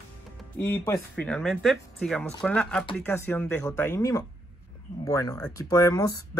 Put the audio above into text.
Y pues finalmente sigamos con la aplicación DJI Mimo. Bueno, aquí podemos